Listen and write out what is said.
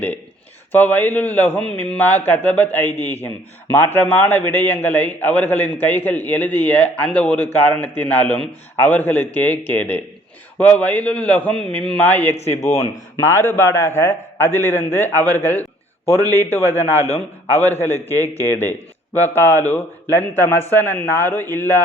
ஃபவைலுல் லஹும் மிம்மா கதபத் ஐதீஹிம், மாற்றமான விடயங்களை அவர்களின் கைகள் எழுதிய அந்த ஒரு காரணத்தினாலும் அவர்களுக்கே கேடு. வ வைலுல் லஹும் மிம்மா யக்ஸிபூன், மாறுபாடாக அதிலிருந்து அவர்கள் பொருளீட்டுவதனாலும் அவர்களுக்கே கேடு. வகாலு லன் தமஸ்ஸனன் நாரு இல்லா.